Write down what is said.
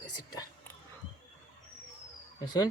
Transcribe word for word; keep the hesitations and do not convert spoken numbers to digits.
সিটটা শুন।